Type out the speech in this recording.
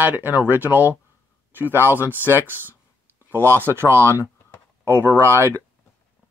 An original 2006 Velocitron Override.